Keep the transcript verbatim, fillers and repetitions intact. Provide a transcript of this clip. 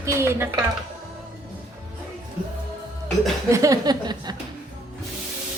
กี้นะครับ